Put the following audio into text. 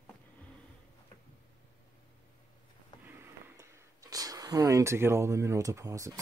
Time to get all the mineral deposits.